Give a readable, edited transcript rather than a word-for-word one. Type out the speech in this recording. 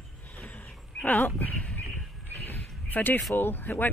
Well, if I do fall, it won't